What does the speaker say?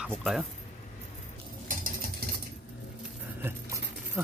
가볼까요?